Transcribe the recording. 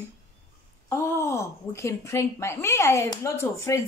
Oh, we can prank my me. I have lots of friends.